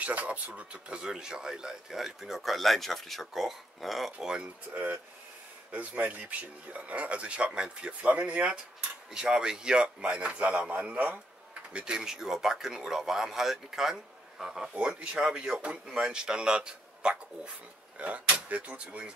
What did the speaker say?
Das absolute persönliche Highlight. Ja? Ich bin ja leidenschaftlicher Koch, ne? Und das ist mein Liebchen hier. Ne? Also ich habe meinen Vier-Flammenherd, ich habe hier meinen Salamander, mit dem ich überbacken oder warm halten kann. Aha. Und ich habe hier unten meinen Standard-Backofen. Ja? Der tut's übrigens.